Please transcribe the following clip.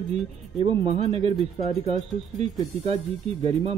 जी एवं महानगर विस्तारिका सुश्री कृतिका जी की गरिमा।